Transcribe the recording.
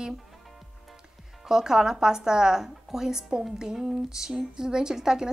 Colocar lá na pasta correspondente. Simplesmente ele tá aqui na